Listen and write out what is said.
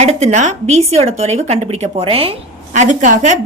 அடுத்து நான் பிசியோட தொலைவு கண்டுபிடிக்க போறேன். அதுக்காக.